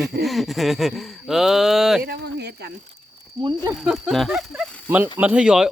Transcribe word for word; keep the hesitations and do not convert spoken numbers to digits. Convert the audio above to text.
เอ้ย ถ้ามึงเฮ็ดกัน หมุนกัน นะมันมันทยอย